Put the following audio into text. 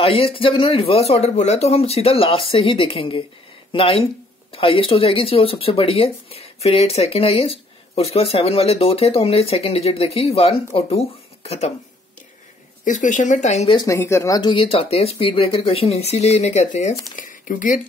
Highest जब इन्होंने reverse order बोला तो हम सीधा लास्ट से ही देखेंगे। 9 हाईएस्ट हो जाएगी जो सबसे बड़ी है, फिर 8 सेकंड हाईएस्ट, और उसके बाद 7 वाले 2 थे तो हमने सेकंड डिजिट देखी 1 और 2, खत्म। इस क्वेश्चन में टाइम वेस्ट नहीं करना जो ये चाहते हैं। Speed breaker question इसीलिए इन्हें कहते हैं क्योंकि ये